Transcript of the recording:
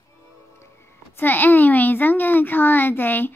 So anyways, I'm gonna call it a day.